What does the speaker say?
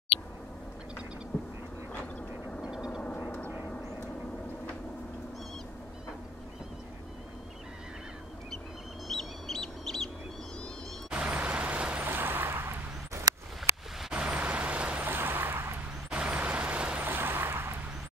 (no speech)